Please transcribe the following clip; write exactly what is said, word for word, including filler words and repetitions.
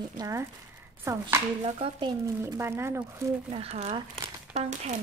นะสองชิ้นแล้วก็เป็นมินิบาน่านกฮูกนะคะ บางแผ่น